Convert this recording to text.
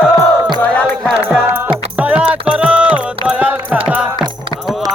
দয়াল খাজা, দয়া করো দয়াল খাজা। ও।